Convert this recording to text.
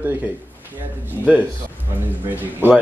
Birthday cake. This. On his birthday cake.